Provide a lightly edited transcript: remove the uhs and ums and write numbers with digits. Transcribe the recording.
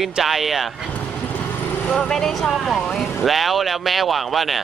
นใจอ่ะ ไม่ได้ชอบหมอไง แล้วแม่หวังป่ะเนี่ย